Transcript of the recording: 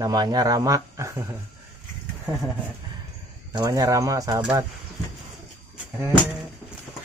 Namanya Rama. Namanya Rama, sahabat.